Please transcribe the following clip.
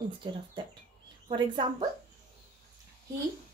Instead of that. For example, he